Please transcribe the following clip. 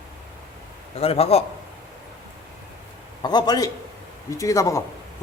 대가리 박어. 박어 빨리. 이쪽에다 박어.